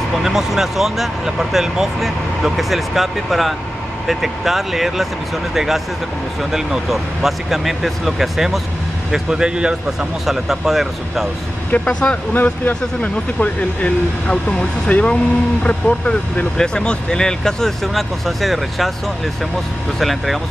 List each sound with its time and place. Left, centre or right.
0.2 s speech: centre
10.2 s speech: centre
11.7 s speech: centre
12.4 s speech: left; by 18.9 s centre
20.0 s speech: centre